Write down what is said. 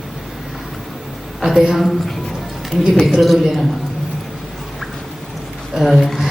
അദ്ദേഹം എനിക്ക് പിതൃതുല്യനാണ്.